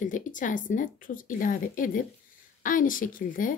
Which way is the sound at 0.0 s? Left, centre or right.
Left.